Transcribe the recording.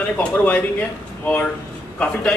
Copper wiring है और काफ़ी टाइम।